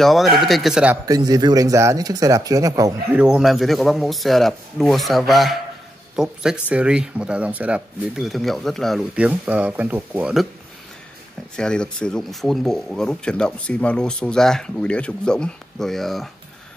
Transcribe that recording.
Chào các bác đến với kênh Xe Đạp, kênh review đánh giá những chiếc xe đạp chưa nhập khẩu. Video hôm nay em giới thiệu các bác mẫu xe đạp đua Sava Top Jack Series, một dòng xe đạp đến từ thương hiệu rất là nổi tiếng và quen thuộc của Đức. Xe thì được sử dụng full bộ group chuyển động Shimano Soza, đùi đĩa trục rỗng, rồi.